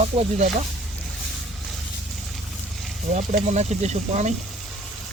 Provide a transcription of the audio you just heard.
પાકવા દીધા હતા. હવે આપણે એમાં નાખી દઈશું પાણી.